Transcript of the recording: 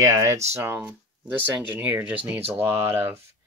Yeah, it's this engine here just needs a lot of